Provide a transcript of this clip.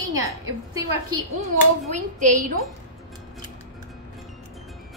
Eu tenho aqui um ovo inteiro.